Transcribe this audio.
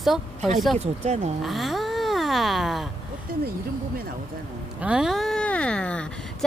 벌써? 다 이렇게 줬잖아. 아. 꽃대는 이른 봄에 나오잖아. 아. 자.